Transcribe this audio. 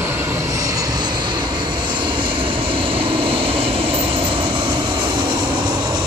(no speech)